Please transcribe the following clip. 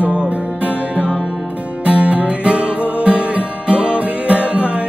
Cho đời cay đắng. Người yêu ơi có biết hay.